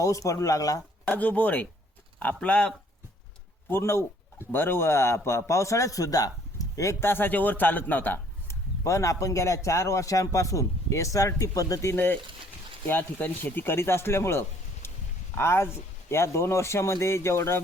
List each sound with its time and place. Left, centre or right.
0.0 s speech: left
1.0 s speech: centre
3.7 s a man's voice: left
7.0 s speech: left
8.8 s a man's voice: left
11.9 s a man's voice: left